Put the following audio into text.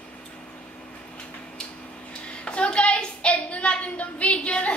So guys, end na natin tong video na.